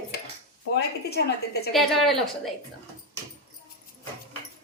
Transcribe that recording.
पोळ्या किती छान होते त्याच्याकडे. त्याच्याकडे लक्ष द्यायचं.